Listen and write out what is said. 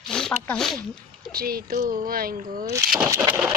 Ini patah ni. 3, 2, 1, go.